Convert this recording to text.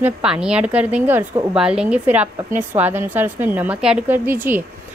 उसमें पानी ऐड कर देंगे और उसको उबाल लेंगे। फिर आप अपने स्वाद अनुसार उसमें नमक ऐड कर दीजिए।